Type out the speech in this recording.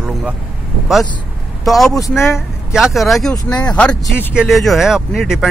लूँगा बस। तो अब उसने क्या करा कि उसने हर चीज़ के लिए जो है अपनी डिपेंड।